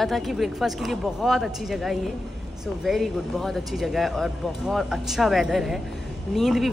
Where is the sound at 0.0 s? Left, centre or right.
Centre.